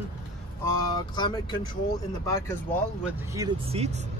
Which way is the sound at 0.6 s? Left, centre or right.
Centre.